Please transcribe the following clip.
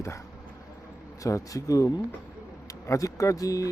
자, 지금 아직까지